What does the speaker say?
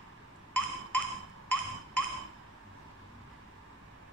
(no speech)